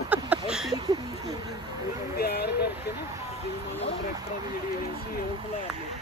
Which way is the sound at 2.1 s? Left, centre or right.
Left.